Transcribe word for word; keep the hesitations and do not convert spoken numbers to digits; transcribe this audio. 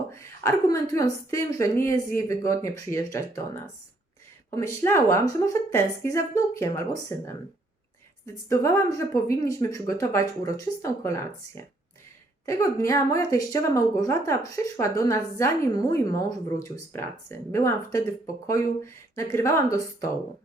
argumentując tym, że nie jest jej wygodnie przyjeżdżać do nas. Pomyślałam, że może tęskni za wnukiem albo synem. Zdecydowałam, że powinniśmy przygotować uroczystą kolację. Tego dnia moja teściowa Małgorzata przyszła do nas, zanim mój mąż wrócił z pracy. Byłam wtedy w pokoju, nakrywałam do stołu.